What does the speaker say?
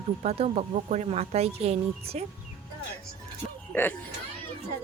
রূপা তো বকবক করে মাথায় খেয়ে নিচ্ছে।